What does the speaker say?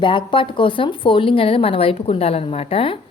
Back part కోసం folding అనేది మన వైపుకు ఉండాలన్నమాట.